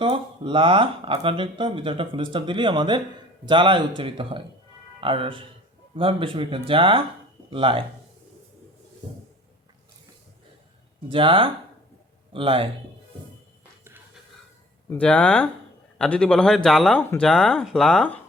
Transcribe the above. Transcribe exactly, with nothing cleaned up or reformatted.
লা আকারযুক্ত, ভিতরে একটা ফুল স্টপ দিলেই আমাদের জ্বালায় উচ্চারিত হয়। আর এভাবে বেশি বেশি যা লায়, যা লায়, যা। আর যদি বলা হয় জ্বালাও, যা লা।